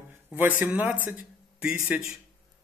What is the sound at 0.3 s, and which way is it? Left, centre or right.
A man's voice, right.